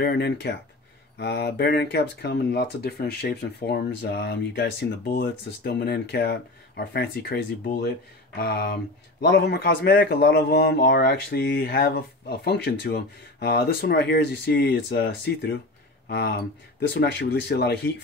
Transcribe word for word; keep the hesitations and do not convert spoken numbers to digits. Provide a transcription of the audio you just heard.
Bearing end cap. Uh, bearing end caps come in lots of different shapes and forms. Um, you guys seen the bullets, the Stillman end cap, our fancy crazy bullet. Um, a lot of them are cosmetic. A lot of them are actually have a, a function to them. Uh, this one right here, as you see, it's a uh, see-through. Um, this one actually releases a lot of heat.